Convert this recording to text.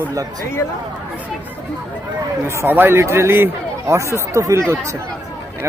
রোদ লাগছে, মানে সবাই লিটারেলি অসুস্থ ফিল করছে।